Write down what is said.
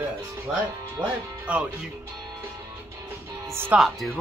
This. What? What? Oh, you... Stop, dude.